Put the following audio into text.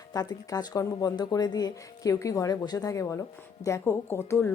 তাতে কি কাজকর্ম বন্ধ করে দিয়ে কেউ কি ঘরে বসে থাকে বলো? দেখো কত।